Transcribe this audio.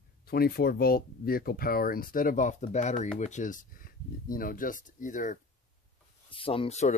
24 volt vehicle power instead of off the battery, which is, you know, just either some sort